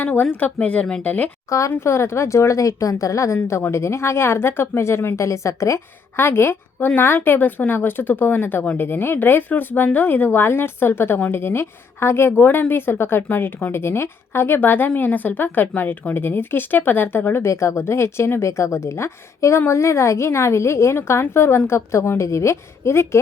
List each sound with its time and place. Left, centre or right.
0.0 s a woman's voice: left
1.5 s a woman's voice: left
17.5 s speech: left
22.2 s speech: left